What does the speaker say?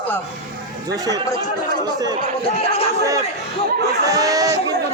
Joseph, Joseph, Joseph, Joseph.